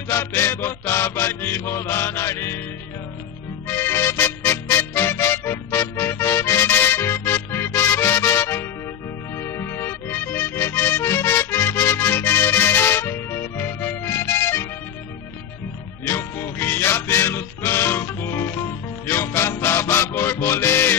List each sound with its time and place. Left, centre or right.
0.1 s mantra: left
3.6 s music: left
16.1 s music: left